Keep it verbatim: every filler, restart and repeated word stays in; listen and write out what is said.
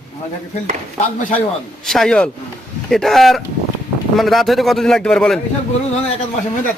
পাঁচ মাস সাইওয়াল। শাহিওয়াল। এটার মানে দাঁত হইতে কতদিন লাগতে পারে বলেন? এইসব গরু ধরেন এক আধ মাসের মধ্যে।